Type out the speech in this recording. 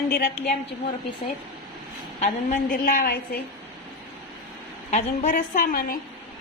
मंदिरातली आमची मोरपीस आहेत. अजून मंदिर लावायचंय, अजून बरंच सामान आहे.